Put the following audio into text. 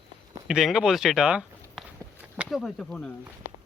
இது எங்கே போகுது ஸ்ட்ரெயிட்டா? சுவிட்ச் ஆஃப் ஆயிடுச்சா ஃபோனு?